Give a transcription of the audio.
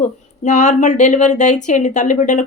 Normal delivery దయచేయండి. తల్లి బిడ్డల.